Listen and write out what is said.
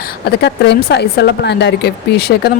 അതൊക്കെ അത്രയും സൈസുള്ള പ്ലാന്റ് ആയിരിക്കും. എപ്പീഷ്യയൊക്കെ.